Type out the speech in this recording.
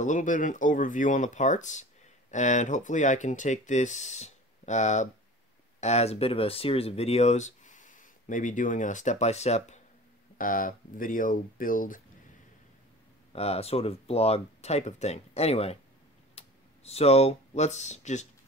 A little bit of an overview on the parts, and hopefully I can take this as a bit of a series of videos, maybe doing a step-by-step video build sort of blog type of thing. Anyway, so let's just